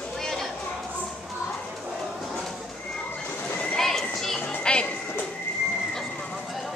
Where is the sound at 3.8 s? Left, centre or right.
Centre.